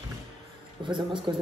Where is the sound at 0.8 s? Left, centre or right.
Centre.